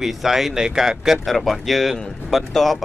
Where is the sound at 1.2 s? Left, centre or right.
Centre.